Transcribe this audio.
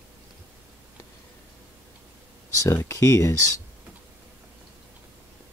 So the key is